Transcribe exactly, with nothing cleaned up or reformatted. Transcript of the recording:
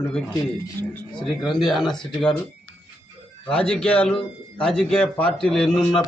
వ్యక్తి శ్రీ గ్రంధి యానాదిశెట్టి గారు. రాజకీయాలు, రాజకీయ పార్టీలు ఎన్నున్నా.